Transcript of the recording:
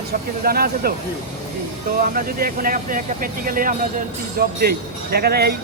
সব কিছু জানা আছে তো? জি। তো আমরা যদি এখন আপনি একটা প্র্যাকটিক্যালি আমরা যদি জব দিই, দেখা যায় এই।